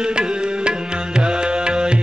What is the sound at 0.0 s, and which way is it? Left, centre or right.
Music, right.